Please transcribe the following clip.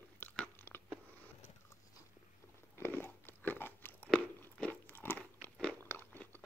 (no speech)